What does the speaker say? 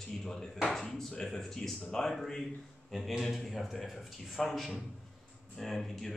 FFT.fft. So FFT is the library, and in it we have the FFT function, and we give